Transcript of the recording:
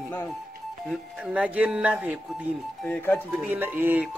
Na'am. Na je na sayi kuɗi ne. Eh, kati. Kuɗi na.